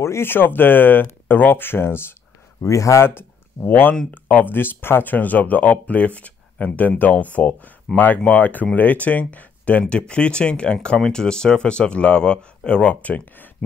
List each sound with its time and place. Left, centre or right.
0.0 s speech: left
0.3 s speech: left
2.6 s speech: left
3.2 s speech: left